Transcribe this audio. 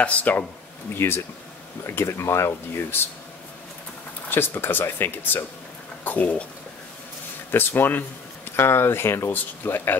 I'll use it, give it mild use, just because I think it's so cool. This one handles